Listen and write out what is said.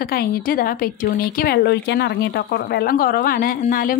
കഴിഞ്ഞിട്ട് ഇതാ പെറ്റൂണിയയ്ക്ക് വെള്ളം ഒഴിക്കാൻ ഇറങ്ങിട്ടോ. വെള്ളം കുറവാണ്, എന്നാലും.